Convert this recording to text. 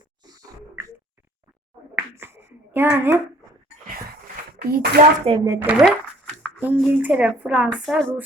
Yani İtilaf devletleri İngiltere, Fransa, Rusya.